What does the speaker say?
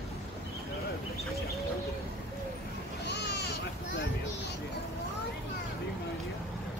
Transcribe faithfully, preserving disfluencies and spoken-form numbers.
No, no, but that's how cold it is.